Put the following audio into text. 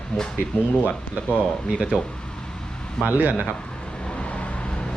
มุกติดมุ้งลวด แล้วก็มีกระจก บานเลื่อนนะครับ